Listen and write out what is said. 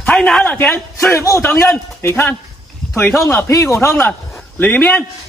还拿了钱，死不承认。你看，腿痛了，屁股痛了，里面。